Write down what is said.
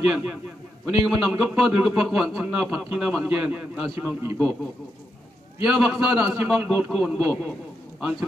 Uni gimin namgipa dilgipako an·chingna patina man·gen, na·simang bi·bo. Bia baksa na·simang vote-ko on·bo. An·ching.